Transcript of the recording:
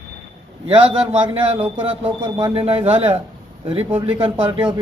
या जर मागण्या लवकरात लवकर मान्य नाही झाल्या तर Republican party of.